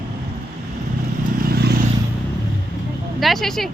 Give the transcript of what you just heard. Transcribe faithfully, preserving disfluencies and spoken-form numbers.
దా Shashi.